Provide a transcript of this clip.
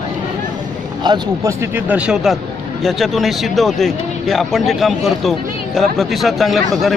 आज उपस्थितीत दर्शवतात. याच्यातून हे सिद्ध होते की आपण जे काम करतो त्याला प्रतिसाद चांगल्या प्रकारे.